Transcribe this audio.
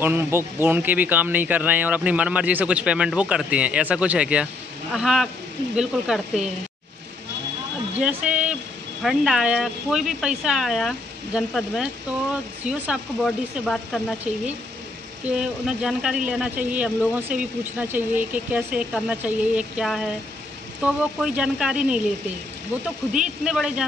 वो उनके भी काम नहीं कर रहे हैं और अपनी मनमर्जी से कुछ पेमेंट वो करते हैं, ऐसा कुछ है क्या? हाँ, बिल्कुल करते हैं। जैसे फंड आया, कोई भी पैसा आया जनपद में, तो सीओ साहब को बॉडी से बात करना चाहिए कि उन्हें जानकारी लेना चाहिए, हम लोगों से भी पूछना चाहिए कि कैसे करना चाहिए, ये क्या है। तो वो कोई जानकारी नहीं लेते, वो तो खुद ही इतने बड़े।